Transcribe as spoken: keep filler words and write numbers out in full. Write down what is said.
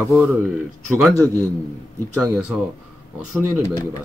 마블을 주관적인 입장에서 어, 순위를 매겨봤습니다.